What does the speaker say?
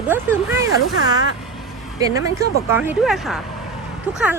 รั่วซึมให้ค่ะลูกค้า เปลี่ยนน้ำมันเครื่องบอกกองให้ด้วยค่ะ ทุกคัน